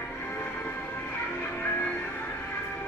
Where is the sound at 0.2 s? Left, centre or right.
Left.